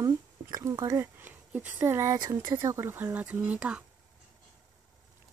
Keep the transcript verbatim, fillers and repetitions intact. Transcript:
그런 거를 입술에 전체적으로 발라줍니다.